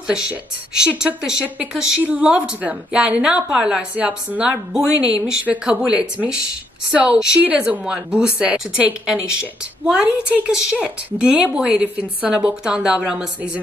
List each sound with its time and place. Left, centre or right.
0.0 s a woman's voice: centre
2.0 s a woman's voice: centre